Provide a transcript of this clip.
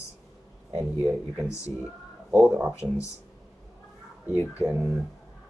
And here you can see all the options. You can